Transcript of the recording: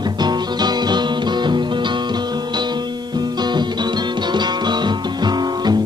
(no speech)